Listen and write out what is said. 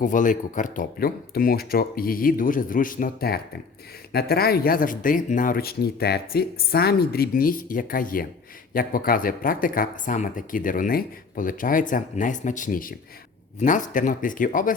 Велику картоплю, тому що її дуже зручно терти. Натираю я завжди на ручній терці, самій дрібній, яка є. Як показує практика, саме такі деруни получаються найсмачніші. В нас в Тернопільській області.